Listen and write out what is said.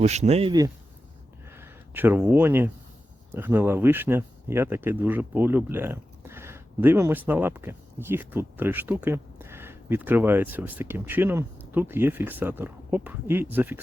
Вишневі, червоні, гнила вишня. Я таке дуже полюбляю. Дивимось на лапки. Їх тут три штуки. Відкривається ось таким чином. Тут є фіксатор. Оп, і зафіксував.